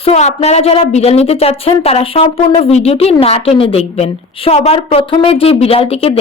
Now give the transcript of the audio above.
So আপনারা যারা বিড়াল নিতে চাচ্ছেন তারা সম্পূর্ণ ভিডিওটি না টেনে দেখবেন। সবার প্রথমে যে বিড়ালটিকে